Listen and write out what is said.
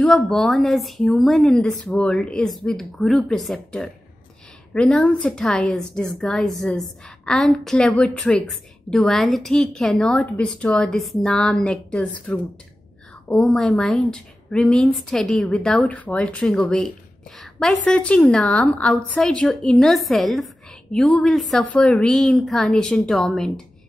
You are born as human in this world is with Guru Preceptor. Renounce satires, disguises, and clever tricks. Duality cannot bestow this Naam nectar's fruit. O my mind, remain steady without faltering away. By searching Naam outside your inner self, you will suffer reincarnation torment.